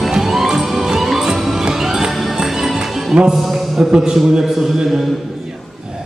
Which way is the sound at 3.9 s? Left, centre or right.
Centre.